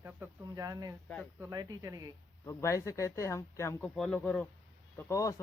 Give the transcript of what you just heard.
तब तक तुम जाने तक तो लाइट ही चली गई. तो भाई से कहते हैं हम कि हमको फॉलो करो, तो कहो.